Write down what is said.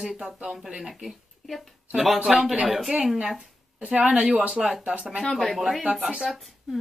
Sitten Otto ompeli nekin. Jep. Ne vaan kaikki Se ompeli mun hajos. kengät. Ja se aina juos laittaa sitä mekkoa Se ompeli mulle takas. rintsikat.